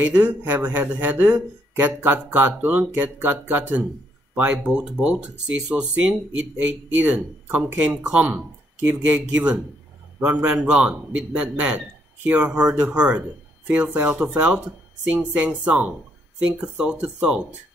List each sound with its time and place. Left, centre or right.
0.0 s a man's voice: centre